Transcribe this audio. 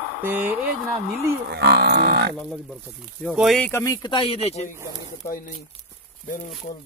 تے ایہہ جناب نیلی ہے؟ جی، انشاءاللہ اللہ دی برکت نال۔ کوئی کمی کوتاہی ایہدے چ؟ کوئی کمی کوتاہی نہیں، بالکل۔